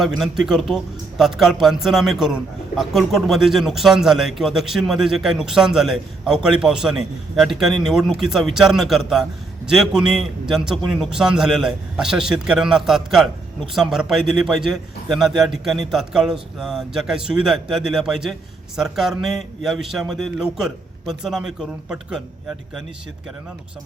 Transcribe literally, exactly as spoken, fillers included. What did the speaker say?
विनंती करतो, तात्काळ पंचनामे करून अक्कलकोटमध्ये जे नुकसान झालं आहे किंवा दक्षिणमध्ये जे काही नुकसान झालं आहे अवकाळी पावसाने, या ठिकाणी निवडणुकीचा विचार न करता जे कोणी ज्यांचं कोणी नुकसान झालेलं आहे अशा शेतकऱ्यांना तात्काळ नुकसान भरपाई दिली पाहिजे. त्यांना त्या ठिकाणी तात्काळ अ, ज्या काही सुविधा आहेत त्या दिल्या पाहिजे. सरकारने या विषयामध्ये लवकर पंचनामे करून पटकन या ठिकाणी शेतकऱ्यांना नुकसान.